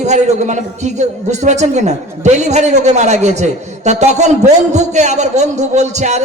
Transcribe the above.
রোগে, মানে কি বুঝতে পারছেন কিনা, ডেলিভারি রোগে মারা গিয়েছে। তা তখন বন্ধুকে আবার বন্ধু বলছে, আরে।